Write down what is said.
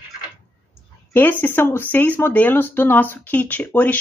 Esses são os 6 modelos do nosso kit Orixá.